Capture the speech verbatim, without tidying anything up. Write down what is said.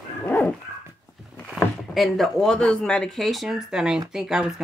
And the, all those medications that I didn't think I was